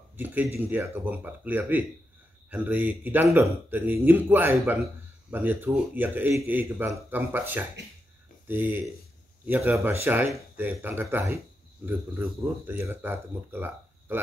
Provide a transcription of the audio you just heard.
Jingkheiñ jingdiah ka bym pat clear hi. Hynrei ki dang don, te ngi ngim kwah ban ïathuh ïa kaei kaei kaba kam pat shai. Te ïa kaba shai te tang kata hi, 66 klur, te ïa kata te mut ka la.